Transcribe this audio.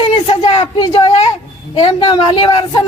સજા આપવી જોઈએ. એમના વાલી વારસોનો.